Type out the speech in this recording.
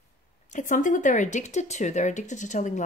It's something that they're addicted to. They're addicted to telling